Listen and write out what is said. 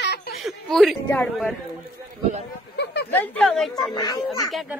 पूरी झाड़ पर। गलती हो गई चलने से, अभी क्या कर।